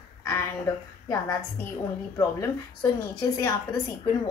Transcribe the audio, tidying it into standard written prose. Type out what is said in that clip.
And yeah, that's the only problem. So नीचे से after the sequin.